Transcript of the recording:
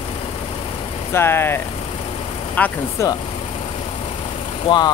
在阿肯色往。